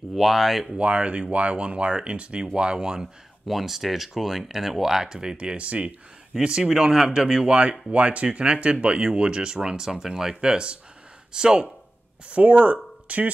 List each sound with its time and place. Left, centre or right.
0.1 s speech: centre
0.7 s speech: right
3.4 s speech: centre; by 5.9 s right
6.3 s speech: centre
12.3 s speech: right